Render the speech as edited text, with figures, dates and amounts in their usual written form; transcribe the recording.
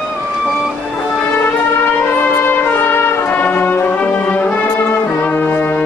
(no speech)